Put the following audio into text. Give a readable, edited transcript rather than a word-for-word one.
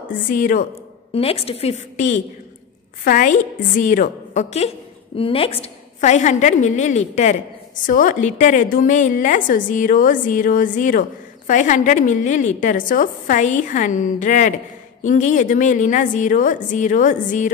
0. Next 50, 5 0. Okay, next 500 millilitre. So litre எதுவுமே இல்லை. So 0 0 0. 500 millilitre. So 500. இங்கேயும் எதுவுமே இல்லைன்னா 0 0 0.